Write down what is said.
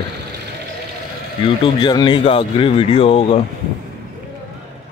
YouTube journey का आखिरी video होगा।